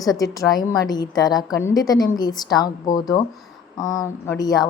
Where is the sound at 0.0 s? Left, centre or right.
Centre.